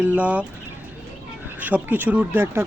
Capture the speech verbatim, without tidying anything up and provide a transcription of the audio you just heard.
সব কিছুর ঊর্ধ্বে একটা।